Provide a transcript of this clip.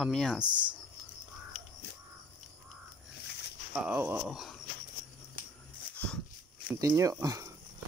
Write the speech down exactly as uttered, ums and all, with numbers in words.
Kamyas. Oo, oo. Continue.